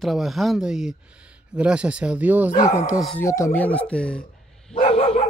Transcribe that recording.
Trabajando y gracias a Dios, dijo, entonces yo también.